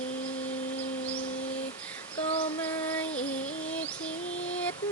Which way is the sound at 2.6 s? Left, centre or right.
Centre.